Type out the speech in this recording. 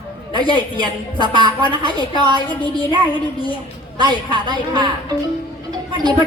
แล้วยายเตียนสปาก่อนนะคะยายจอย เฮ็ดดีๆ ได้ เฮ็ดดี ๆ ได้ค่ะ ได้ค่ะ พอดีบ่